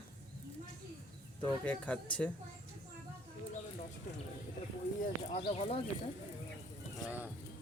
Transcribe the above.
তো কেক খাচ্ছে। আগা ভালো আছে? হ্যাঁ।